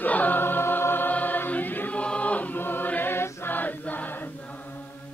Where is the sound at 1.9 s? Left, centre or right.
Left.